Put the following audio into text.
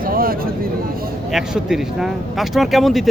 130 না? কাস্টমার কেমন দিতে?